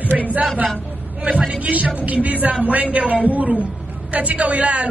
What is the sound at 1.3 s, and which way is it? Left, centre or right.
A woman's voice, right.